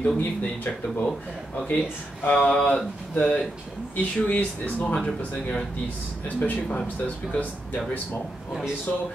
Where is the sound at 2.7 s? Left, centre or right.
Left.